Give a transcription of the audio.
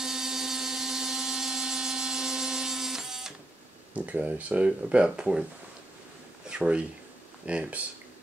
Okay, so about 0.3 amps.